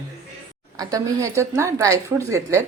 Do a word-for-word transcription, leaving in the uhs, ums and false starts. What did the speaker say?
आता मी ह्याच्यात ना ड्रायफ्रूट्स घेतलेत.